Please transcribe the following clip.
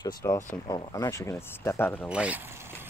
Just awesome. Oh, I'm actually going to step out of the light.